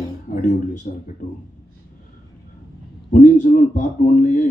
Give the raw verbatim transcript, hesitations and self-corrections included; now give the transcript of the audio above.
Audio ரிலீஸாக இருக்கட்டும், Ponniyin Selvan part ஒன்லேயே.